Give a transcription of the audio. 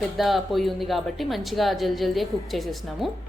పెద్ద పొయ్యి ఉంది కాబట్టి మంచిగా జల్దీ జల్దీ కుక్ చేసేసినాము.